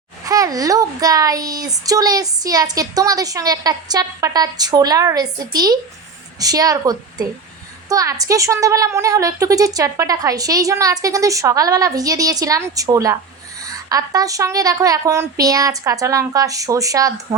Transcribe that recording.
Hello guys, চলে এসেছি আজকে তোমাদের সঙ্গে একটা চটপাটা ছোলার রেসিপি শেয়ার করতে। তো আজকে সন্ধ্যাবেলা মনে হলো একটু কিছু চটপাটা খাই, সেই জন্য আজকে কিন্তু সকালবেলা ভিজিয়ে দিয়েছিলাম ছোলা। আর তার সঙ্গে দেখো এখন পেঁয়াজ, কাঁচা লঙ্কা, শসা, ধনে।